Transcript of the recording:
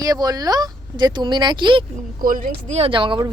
গিয়ে বললো যে তুমি নাকি কোল্ড ড্রিঙ্কস দিয়ে জামা কাপড়।